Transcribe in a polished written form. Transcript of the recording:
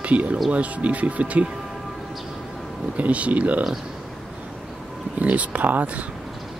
PLY 350. You can see the in this part.